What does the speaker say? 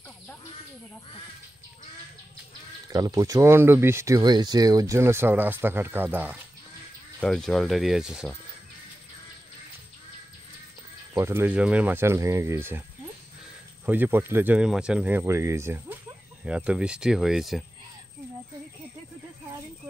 কাল প্রচণ্ড বৃষ্টি হয়েছে, ওর জন্য সব রাস্তাঘাট কাদা, সব জল দাঁড়িয়ে আছে সব। পটলের জমির মাচান ভেঙে গিয়েছে, ওই যে পটলের জমির মাচান ভেঙে পড়ে গিয়েছে, এত বৃষ্টি হয়েছে।